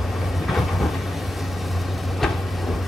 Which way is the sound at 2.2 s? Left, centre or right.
Centre.